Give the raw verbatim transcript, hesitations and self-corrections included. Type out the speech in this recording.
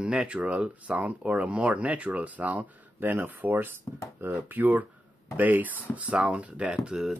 Natural sound, or a more natural sound than a forced uh, pure bass sound that uh,